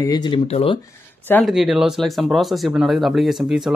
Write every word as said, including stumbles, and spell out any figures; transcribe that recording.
Age limit எவ்வளோ, salary rate எவ்வளோ, selection process எப்படி நடக்குது, அப்ளிகேஷன் ஃபீஸ் எவ்வளோ.